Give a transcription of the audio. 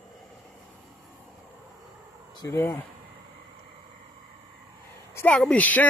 See that? It's not gonna be sharing.